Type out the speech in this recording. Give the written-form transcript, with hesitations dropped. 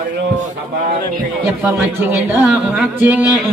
Ya pangacing indah ngacing.